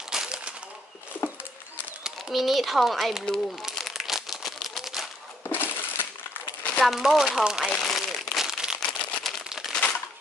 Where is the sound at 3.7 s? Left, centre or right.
Centre.